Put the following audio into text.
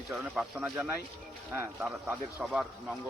চরণে প্রার্থনা জানাই। হ্যাঁ, তাদের সবার মঙ্গল।